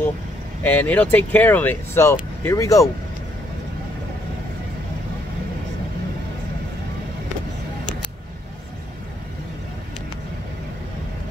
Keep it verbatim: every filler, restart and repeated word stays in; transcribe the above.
And it'll take care of it. So here we go.